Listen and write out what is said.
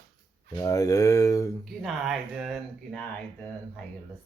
Günaydın. Günaydın, günaydın. Hayırlı.